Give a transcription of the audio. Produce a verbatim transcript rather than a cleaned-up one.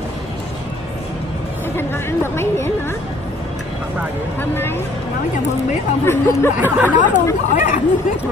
Cái Thành còn ăn được mấy dĩa nữa? Khoảng ba dĩa. Hôm nay nói cho Phương biết không, Phương ngưng lại tại đó luôn khỏi ăn.